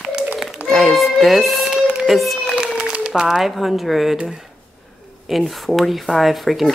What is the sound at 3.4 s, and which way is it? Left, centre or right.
Speech, centre.